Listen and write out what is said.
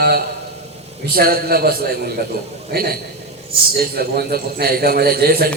विशारदला बसलाय मुलगा तो, है ना? जयेशला भुवनचा पुतण्या. एकदा माझ्या जयसाठी.